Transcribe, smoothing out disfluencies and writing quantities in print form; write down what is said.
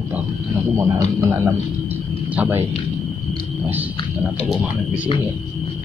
Karena aku mau menanam cabai. Mas, kenapa gua malah di sini ya?